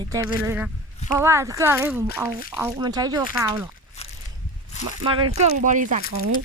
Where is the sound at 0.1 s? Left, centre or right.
Centre.